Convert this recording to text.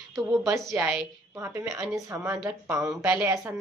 तो वो बच जाए, वहाँ पे मैं अन्य सामान रख पाऊँ। पहले ऐसा।